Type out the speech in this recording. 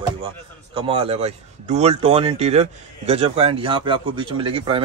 भाई वाह कमाल है भाई, dual tone interior गजब का। एंड यहाँ पे आपको बीच में मिलेगी प्राइम।